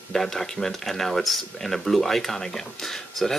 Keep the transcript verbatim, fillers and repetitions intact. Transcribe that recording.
that document, and now it's in a blue icon again. So that's